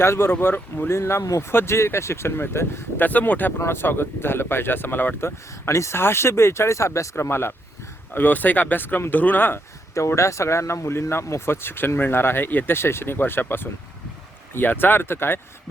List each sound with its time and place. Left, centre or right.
0.0 s speech: left
3.1 s speech: left
3.6 s speech: left
9.9 s speech: left